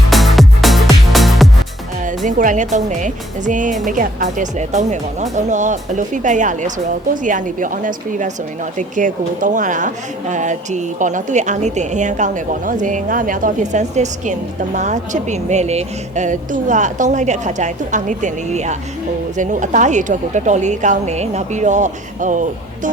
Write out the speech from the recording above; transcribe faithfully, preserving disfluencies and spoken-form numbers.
အဲဇင်ကိုယ်တိုင်လည်းသုံးတယ်ဇင် makeup artist လည်းသုံးတယ်ပေါ့နော်သုံးတော့ဘယ်လို feedback ရလဲဆိုတော့ကိုယ့်ဆီကနေပြီးတော့ honest feedback ဆိုရင်တော့တကယ်ကိုသုံးရတာအဲဒီပေါ့နော်သူ့ရဲ့အာနိသင်အရမ်းကောင်းတယ်ပေါ့နော်ဇင်ကများသောအားဖြင့် sensitive skin သမားဖြစ်ပေမဲ့လေအဲသူကသုံးလိုက်တဲ့အခါကျရင်သူ့အာနိသင်လေးတွေကဟိုဇင်တို့အသားရည်အတွက်ကိုတော်တော်လေးကောင်းတယ်နောက်ပြီးတော့ဟိုသူ